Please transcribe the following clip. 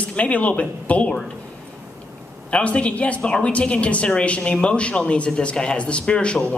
Maybe a little bit bored. And I was thinking, yes, but are we taking consideration the emotional needs that this guy has, the spiritual